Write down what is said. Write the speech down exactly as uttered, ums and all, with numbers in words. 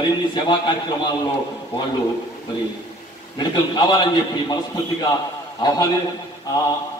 మరిన్ని సేవా కార్యక్రమాల్లో వాళ్ళు మరి మిళితం కావాలని చెప్పి మనస్ఫూర్తిగా ఆహ్వాని.